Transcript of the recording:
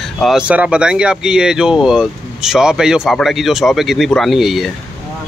Sir आप बताएंगे आपकी ये जो शॉप है, जो फाफड़ा की जो शॉप है, कितनी पुरानी है ये?